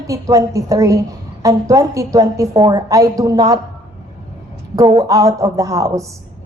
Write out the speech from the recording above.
2023 and 2024, I do not go out of the house.